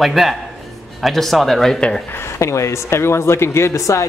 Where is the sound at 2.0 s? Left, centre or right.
Left.